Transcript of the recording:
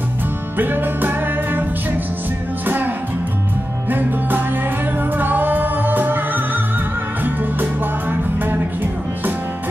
Bearded man chases his hat and the lion roars. People look like mannequins.